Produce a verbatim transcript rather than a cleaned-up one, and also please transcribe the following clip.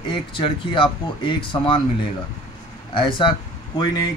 एक चरखी आपको एक समान मिलेगा, ऐसा कोई नहीं।